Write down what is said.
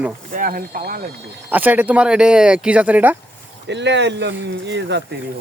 এখন পালা লাগবে। আচ্ছা, এটা তোমার এটা কি জাতের এটা? এলে জাতের।